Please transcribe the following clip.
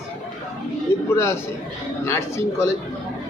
এরপরে আসি nursing college.